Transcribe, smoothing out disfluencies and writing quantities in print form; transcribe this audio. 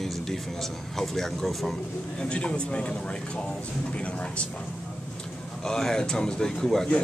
And defense. Hopefully I can grow from it. What did you do with making the right calls and being in the right spot? I had Thomas DeCoud out there.